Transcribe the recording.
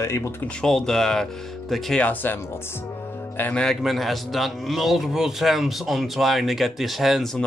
Able to control the Chaos Emeralds. And Eggman has done multiple attempts on trying to get his hands on